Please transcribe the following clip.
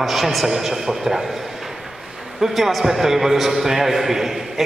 Conoscenza che ci apporterà. L'ultimo aspetto che voglio sottolineare qui è